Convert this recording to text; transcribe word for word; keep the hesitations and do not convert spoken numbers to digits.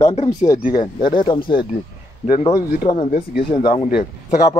Ndandiri mu C I D kaini, ndaidaita mu C I D, ndozviitira mainvestigations angu ndega. Saka.